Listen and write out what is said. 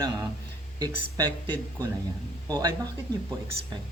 Lang expected ko na yan. O ay bakit niyo po expect?